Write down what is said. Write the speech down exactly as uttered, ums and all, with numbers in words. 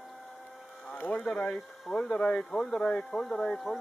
Hold the right, hold the right, hold the right, hold the right, hold.